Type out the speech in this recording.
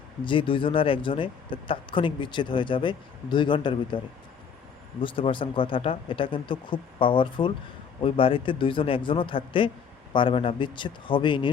যে দুইজন আর একজনে, তাৎক্ষণিক বিচ্ছেদ হয়ে যাবে 2 ঘন্টার ভিতরে। বুঝতে পারছেন কথাটা? এটা কিন্তু খুব পাওয়ারফুল। ওই বাড়িতে দুইজন একজনও থাকতে পারবে না, বিচ্ছেদ হবেই।